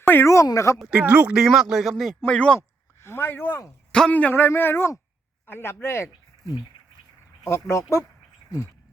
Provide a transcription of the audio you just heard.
ไม่ร่วงนะครับ ติดลูกดีมากเลยครับนี่ไม่ร่วง ไม่ร่วง ทำอย่างไรไม่ให้ร่วง อันดับแรก ออกดอกปุ๊บ